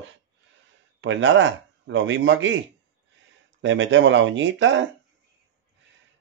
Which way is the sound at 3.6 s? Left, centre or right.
Right.